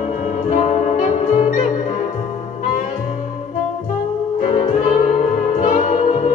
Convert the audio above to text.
(no speech)